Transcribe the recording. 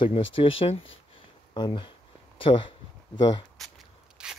Signal station and to the.